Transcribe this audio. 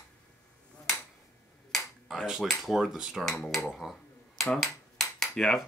Actually toward the sternum a little, huh? Huh? You have?